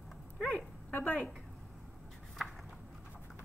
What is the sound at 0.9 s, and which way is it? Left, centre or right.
Speech, left.